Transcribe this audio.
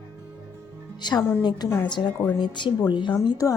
সামান্য একটু নাড়াচাড়া করে নিচ্ছি। বললামই তো।